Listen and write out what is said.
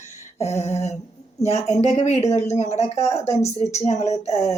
എന്റെയൊക്കെ വീടുകളിൽ ഞങ്ങളുടെയൊക്കെ അതനുസരിച്ച് ഞങ്ങൾ.